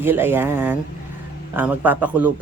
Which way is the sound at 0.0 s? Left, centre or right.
Centre.